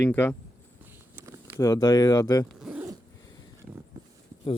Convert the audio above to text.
Linka, która daje radę.